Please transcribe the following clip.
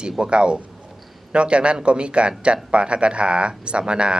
ດີກວ່າເກົ່າ. ນອກຈາກນັ້ນກໍມີການຈັດປາຖະກະຖາ, ສຳມະນາ.